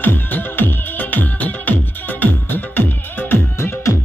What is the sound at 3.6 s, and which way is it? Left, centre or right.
Music, left.